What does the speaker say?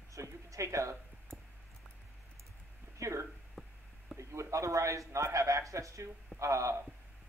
So you can take a computer that you would otherwise not have access to.